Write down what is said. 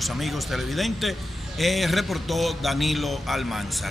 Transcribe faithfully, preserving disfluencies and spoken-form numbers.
Amigos televidentes, eh, reportó Danilo Almanzar.